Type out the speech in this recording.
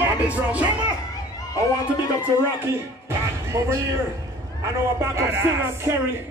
On the drum. I want to big up to Rocky over here and our backup singer Kerry.